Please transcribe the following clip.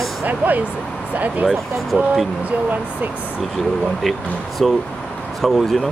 I bought is I think July September 14, 2016. 2018. So how old is it now?